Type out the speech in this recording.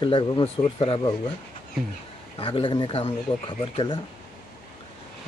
लगभग में शोर शराबा हुआ, आग लगने का हम लोग को खबर चला।